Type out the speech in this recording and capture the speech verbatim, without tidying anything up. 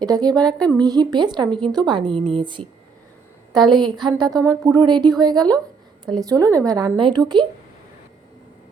এটাকে এবার একটা মিহি পেস্ট আমি কিন্তু বানিয়ে নিয়েছি। তাহলে এখানটা তো আমার পুরো রেডি হয়ে গেল। তাহলে চলুন এবার রান্নায় ঢুকি।